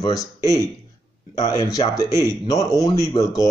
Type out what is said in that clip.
Verse 8, in chapter 8, not only will God